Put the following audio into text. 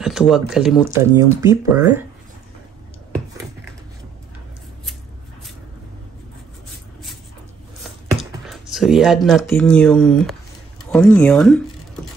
At huwag kalimutan yung pepper. So, i-add natin yung onion.